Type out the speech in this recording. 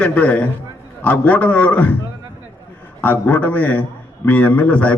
అంటే ఆ గూటం ఎవరు? ఆ గూటమే మీ ఎమ్మెల్యే సాయి.